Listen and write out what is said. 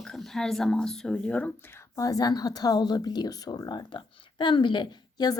Bakın her zaman söylüyorum. Bazen hata olabiliyor sorularda. Ben bile